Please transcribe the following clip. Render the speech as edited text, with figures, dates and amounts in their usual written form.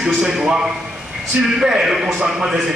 De ses droits, s'il perd le consentement des